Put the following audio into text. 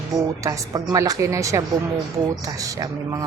Butas. Pag malaki na siya, bumubutas siya. May mga